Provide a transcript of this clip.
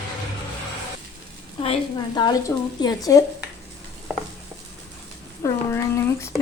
Rice தாளித்து ஊற்றியாச்சு. ஒரு 2 மிக்ஸ்.